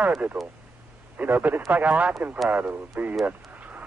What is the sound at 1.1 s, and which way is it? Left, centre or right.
A man's voice, right.